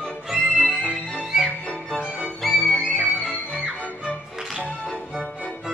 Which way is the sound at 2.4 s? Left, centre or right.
Centre.